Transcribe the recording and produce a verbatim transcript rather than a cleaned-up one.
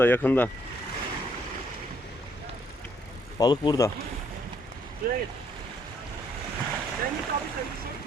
Yakında. Balık burada. Şuraya git. Sen git abi, sen git.